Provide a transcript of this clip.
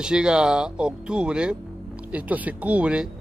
Llega octubre, esto se cubre.